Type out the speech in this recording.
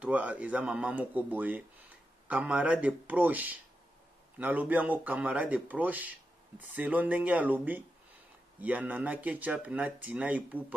Eza mama moko boye, camarade proche, nalobi yango camarade proche selon ndenge alobi ya Nana Ketchup na Tina Ipupa.